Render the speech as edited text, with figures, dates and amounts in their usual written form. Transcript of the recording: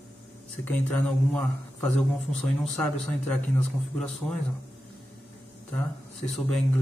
Você quer entrar fazer alguma função e não sabe, é só entrar aqui nas configurações, ó, tá? Se souber inglês.